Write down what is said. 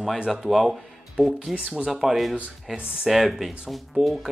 Mais atual, pouquíssimos aparelhos recebem, são poucas.